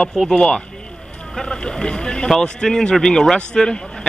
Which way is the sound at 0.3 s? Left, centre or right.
Centre.